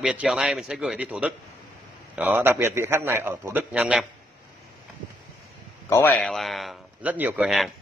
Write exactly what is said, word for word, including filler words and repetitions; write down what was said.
Biệt chiều nay mình sẽ gửi đi Thủ Đức. Đó, đặc biệt vị khách này ở Thủ Đức nha anh em. Có vẻ là rất nhiều cửa hàng.